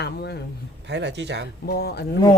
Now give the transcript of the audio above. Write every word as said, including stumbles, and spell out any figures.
มอะ ไผล่ะจี้จาม บ่อัน